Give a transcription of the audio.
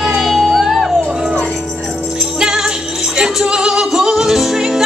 Now it took all the strength.